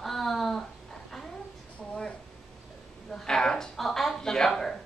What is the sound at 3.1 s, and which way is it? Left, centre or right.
Speech, centre.